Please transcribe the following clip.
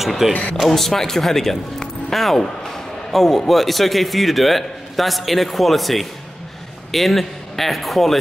Would do. I will smack your head again. Ow. Oh, well, it's okay for you to do it. That's inequality. Inequality.